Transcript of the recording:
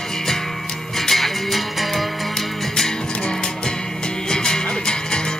(no speech)